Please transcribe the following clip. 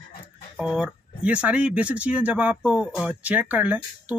और ये सारी बेसिक चीज़ें जब आप चेक कर लें तो।